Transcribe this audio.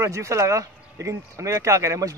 अजीब सा लगा, लेकिन हमने कहा क्या करें, मजबूर।